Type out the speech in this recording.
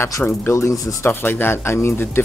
Capturing buildings and stuff like that. I mean, the